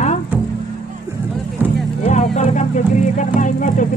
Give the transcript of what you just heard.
ᱭᱟ, ᱚᱠᱟ ᱞᱮᱠᱟᱢ ᱪᱟᱹᱠᱨᱤ ᱟᱠᱟᱫ ᱢᱟ, ᱤᱧ ᱢᱟ ᱪᱟᱹᱠᱨᱤ᱾